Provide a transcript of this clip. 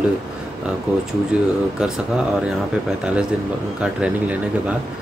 को चूज कर सका और यहाँ पे 45 दिन का ट्रेनिंग लेने के बाद।